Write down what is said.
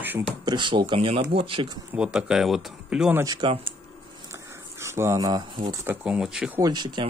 В общем, пришел ко мне наборчик. Вот такая вот пленочка. Шла она вот в таком вот чехольчике.